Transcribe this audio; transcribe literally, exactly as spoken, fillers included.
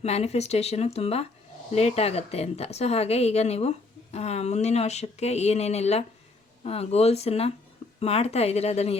ಮ್ಯಾನಿಫೆಸ್ಟೇಷನು ತುಂಬ ಲೇಟ್ ಆಗುತ್ತೆ ಅಂತ. ಸೊ ಹಾಗೆ ಈಗ ನೀವು ಮುಂದಿನ ವರ್ಷಕ್ಕೆ ಏನೇನೆಲ್ಲ ಗೋಲ್ಸನ್ನು ಮಾಡ್ತಾ ಇದ್ದೀರ, ಅದನ್ನು.